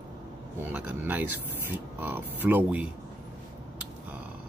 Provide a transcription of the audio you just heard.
On like a nice flowy.